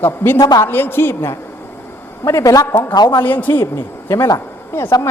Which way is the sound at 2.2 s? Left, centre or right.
Left.